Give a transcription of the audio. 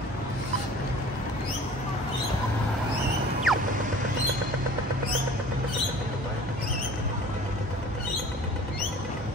(no speech)